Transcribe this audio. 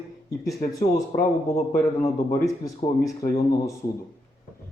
І після цього справу було передано до Бориспільського міськрайонного суду.